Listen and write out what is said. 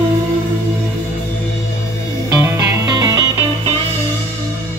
(no speech)